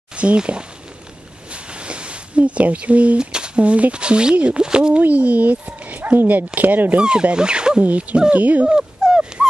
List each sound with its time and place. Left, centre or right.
0.1 s speech: right
1.5 s a sound: right
3.2 s speech: right
4.9 s speech: right
7.0 s speech: right
7.8 s speech: right
8.7 s dog: centre